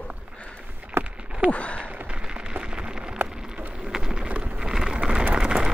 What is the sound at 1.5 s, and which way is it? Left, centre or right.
Sigh, left.